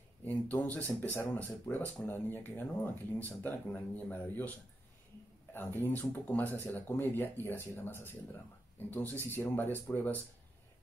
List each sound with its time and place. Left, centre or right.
0.2 s speech: left